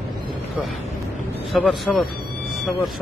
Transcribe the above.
صبر، صبر، صبر.